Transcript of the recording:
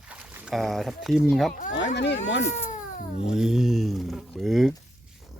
ทับทิมครับ ถอยมานี่มน นี่บึก